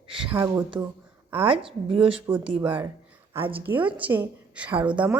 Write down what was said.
স্বাগত। আজ বৃহস্পতিবার। আজকে হচ্ছে সারদা মা।